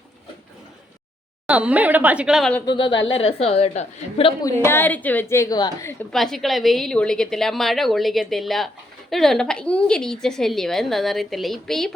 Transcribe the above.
അമ്മ ഇവിടെ പശുക്കളെ വളർത്തുന്നത് നല്ല രസമാണ് കേട്ടോ. ഇവിടെ പുന്നാരിച്ച് വെച്ചേക്കുവാ. പശുക്കളെ വെയിൽ കൊള്ളിക്കത്തില്ല, മഴ കൊള്ളിക്കത്തില്ല. ഇവിടെ ഉണ്ട് ഭയങ്കര ഈച്ച ശല്യമാണ്, എന്താണെന്നറിയത്തില്ല. ഇപ്പം ഈ